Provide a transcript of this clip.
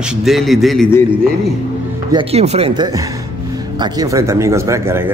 Deli, deli, deli, deli. Y aquí enfrente, amigos,